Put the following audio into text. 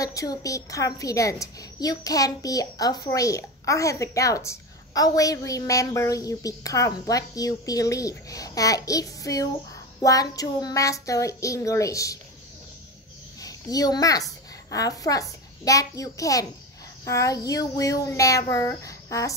To be confident, you can be afraid or have doubts. Always remember you become what you believe. If you want to master English, you must trust that you can. You will never.